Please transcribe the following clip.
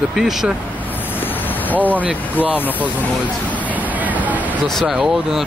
Piše. Ovo vam je glavna fazon ulica. Za sve ovde, znači.